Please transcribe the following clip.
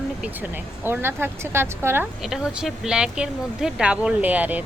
পিছনে ওড়না থাকছে কাজ করা। এটা হচ্ছে ব্ল্যাক এর মধ্যে ডাবল লেয়ারের।